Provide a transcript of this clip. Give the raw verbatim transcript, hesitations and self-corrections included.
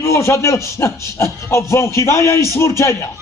Było żadnego obwąchiwania i smurczenia.